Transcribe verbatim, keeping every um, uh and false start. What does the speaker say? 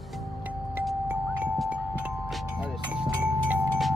Allez,